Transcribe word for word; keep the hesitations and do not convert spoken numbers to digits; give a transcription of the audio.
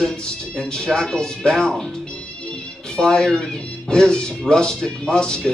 In shackles bound, fired his rustic musket.